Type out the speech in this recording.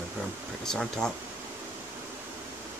Put this on top.